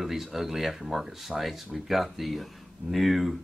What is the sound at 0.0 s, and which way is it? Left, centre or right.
Speech, centre.